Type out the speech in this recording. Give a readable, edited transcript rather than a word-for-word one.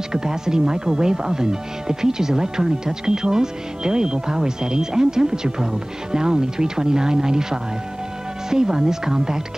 Capacity microwave oven that features electronic touch controls, variable power settings, and temperature probe. Now only $329.95. Save on this compact.